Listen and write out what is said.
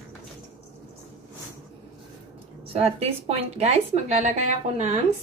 So at this point guys, maglalagay ako ng